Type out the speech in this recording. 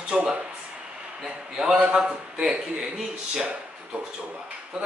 徴があります。ね、柔らかくって綺麗に仕上がるという特徴が。ただ